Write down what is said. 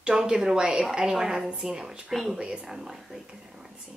Don't give it away if anyone hasn't seen it, which probably is unlikely because everyone's seen